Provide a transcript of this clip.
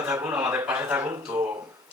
থাকুন, আমাদের পাশে থাকুন। তো।